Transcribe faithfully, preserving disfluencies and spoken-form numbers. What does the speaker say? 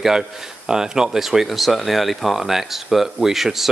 Go. Uh, if not this week, then certainly early part of next. But we should.